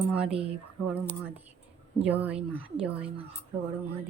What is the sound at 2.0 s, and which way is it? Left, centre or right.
Speech, centre.